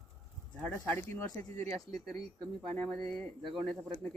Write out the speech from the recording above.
झाडं 3.5 वर्षाची जरी असली तरी कमी पाण्यामध्ये जगवण्याचा प्रयत्न.